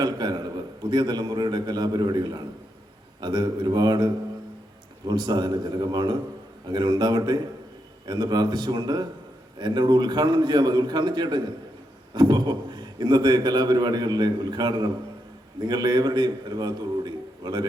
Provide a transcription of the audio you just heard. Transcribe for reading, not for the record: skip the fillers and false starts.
ആൾക്കാരാണ്, പുതിയ തലമുറയുടെ കലാപരിപാടികളാണ്. അത് ഒരുപാട് പ്രോത്സാഹനജനകമാണ്. അങ്ങനെ ഉണ്ടാവട്ടെ എന്ന് പ്രാർത്ഥിച്ചുകൊണ്ട് എന്നോട് ഉദ്ഘാടനം ചെയ്യാൻ മതി, ഉദ്ഘാടനം ചെയ്യട്ടെ ഞാൻ. അപ്പോൾ ഇന്നത്തെ കലാപരിപാടികളിലെ ഉദ്ഘാടനം നിങ്ങളുടെ ഏവരുടെയും അനുവാദത്തോടുകൂടി വളരെ.